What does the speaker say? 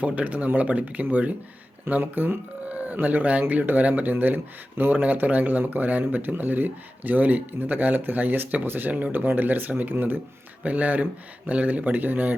എഫോർട്ടെടുത്ത് നമ്മളെ പഠിപ്പിക്കുമ്പോൾ നമുക്കും നല്ലൊരു റാങ്കിലോട്ട് വരാൻ പറ്റും. എന്തായാലും 100-നകത്ത് റാങ്കിൽ നമുക്ക് വരാനും പറ്റും. നല്ലൊരു ജോലി ഇന്നത്തെ കാലത്ത് ഹയ്യസ്റ്റ് പൊസിഷനിലോട്ട് പോകാനായിട്ട് എല്ലാവരും ശ്രമിക്കുന്നത്. അപ്പോൾ എല്ലാവരും നല്ല രീതിയിൽ പഠിക്കാനായിട്ട്.